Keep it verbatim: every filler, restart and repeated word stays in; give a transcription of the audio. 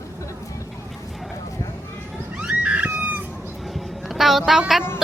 Tau tau kat.